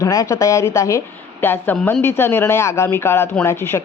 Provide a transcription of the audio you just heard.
घेण्याच्या तयारीत आहे. त्यासंबंधीचा निर्णय आगामी काळात होण्याची शक्यता.